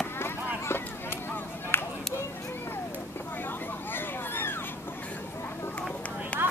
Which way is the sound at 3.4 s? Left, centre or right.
Left.